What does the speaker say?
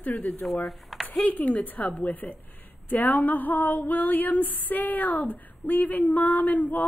Through the door, taking the tub with it. Down the hall, William sailed, leaving Mom and Walter.